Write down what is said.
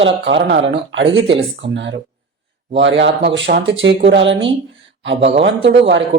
గల కారణాలను అడిగి తెలుసుకున్నారు. వారి ఆత్మకు శాంతి చేకూరాలని, ఆ భగవంతుడు వారి.